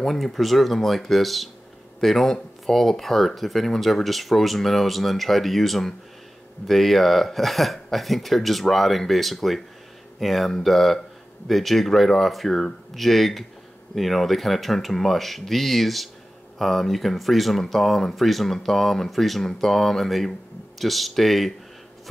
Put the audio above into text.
When you preserve them like this, they don't fall apart. If anyone's ever just frozen minnows and then tried to use them, they I think they're just rotting basically, and they jig right off your jig. You know, they kind of turn to mush. These, you can freeze them and thaw them and freeze them and thaw them and freeze them and thaw them, and they just stay